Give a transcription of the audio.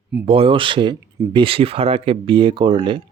বয়সে বেশি ফারাকে বিয়ে করলে।